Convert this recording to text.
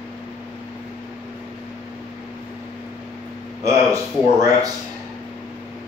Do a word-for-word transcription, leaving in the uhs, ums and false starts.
Well, that was four reps.